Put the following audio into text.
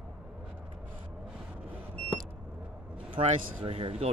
Prices right here. You go.